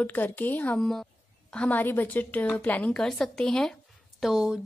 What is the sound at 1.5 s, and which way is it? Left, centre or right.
A woman's voice, centre.